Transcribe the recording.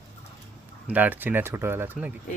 দারচিনি ছোট এলাচ নাকি?